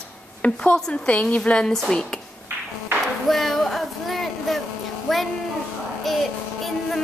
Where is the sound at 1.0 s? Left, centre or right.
Left.